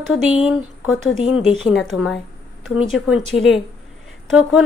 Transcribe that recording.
কতদিন কতদিন দেখি না তোমায়। তুমি যখন ছিলে তখন।